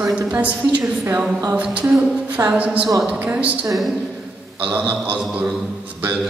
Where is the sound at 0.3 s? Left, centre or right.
Right.